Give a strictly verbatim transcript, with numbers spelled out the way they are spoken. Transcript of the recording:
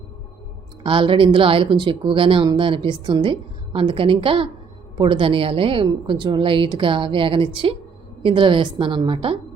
Already ఇందులో oil కొంచెం ఎక్కువగానే ఉందా అనిపిస్తుంది, అందుకని ఇంకా పొడి ధనియాలే కొంచెం లైట్గా వేగనిచ్చి ఇందులో వేస్తున్నాను అనమాట.